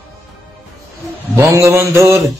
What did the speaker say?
বঙ্গবন্ধুর।